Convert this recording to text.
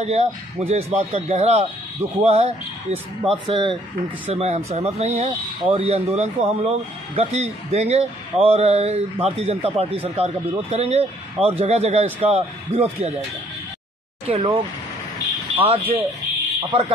गया। मुझे इस बात का गहरा दुख हुआ है। इस बात से उनसे हम सहमत नहीं हैं और ये आंदोलन को हम लोग गति देंगे और भारतीय जनता पार्टी सरकार का विरोध करेंगे और जगह जगह इसका विरोध किया जाएगा। के लोग आज अपर।